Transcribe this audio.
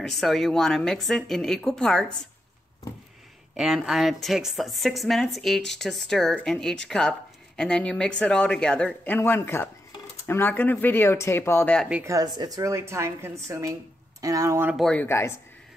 So you want to mix it in equal parts, and it takes 6 minutes each to stir in each cup, and then you mix it all together in one cup. I'm not going to videotape all that because it's really time consuming and I don't want to bore you guys.